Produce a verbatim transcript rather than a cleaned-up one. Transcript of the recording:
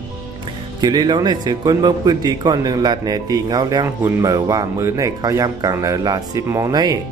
อยู่ในลองในเสือก้นเมื่อพื้นที่ก้อนหนึ่งลัดในตีเงาเลี้ยงหุ่นเหมอว่ามือในข้าวยามกลางเหนือลาสิบโมงใน